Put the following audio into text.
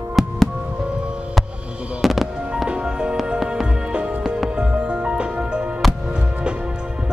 本当だ。